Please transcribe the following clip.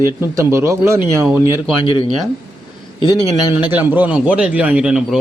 850 ரூபாக்குள்ளே நீங்கள் 1 இயருக்கு வாங்கிடுவீங்க. இது நீங்கள் நினைக்கலாம், ப்ரோ நான் கோட்ரேஜ்லேயே வாங்கிடுவேன் ப்ரோ.